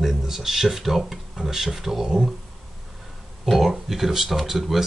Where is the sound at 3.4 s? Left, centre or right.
Centre.